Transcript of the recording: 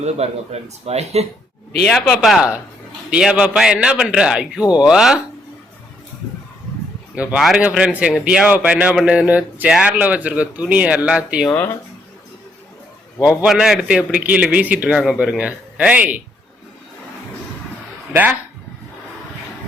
பாருங்க ஃப்ரெண்ட்ஸ். பாய். தியா பாப்பா, தியா பாப்பா, என்ன பண்ற? ஐயோ, இங்க பாருங்க ஃப்ரெண்ட்ஸ், எங்க தியா பாப்பா என்ன பண்ணுதுன்னு சேர்ல வச்சிருக்க துணி எல்லாத்தையும் ஒவ்வொன்றா எடுத்து எப்படி கீழே வீசிட்டு இருக்காங்க பாருங்க. ஏய் தா.